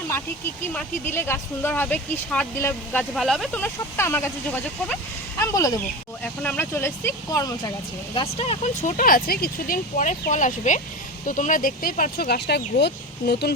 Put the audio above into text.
মাটি কি কি মাটি দিলে গাছ সুন্দর হবে, কি সার দিলে গাছ ভালো হবে, তোমরা সবটা আমার কাছে যোগাযোগ করবে, আমি বলে দেবো। তো এখন আমরা চলে এসেছি করমচা গাছে। গাছটা এখন ছোট আছে, কিছুদিন পরে ফল আসবে। তো তোমরা দেখতেই পারছো গাছটার গ্রোথ, নতুন।